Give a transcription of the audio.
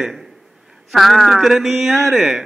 சொல்லிட்டு இருக்கிற நீ யாரு?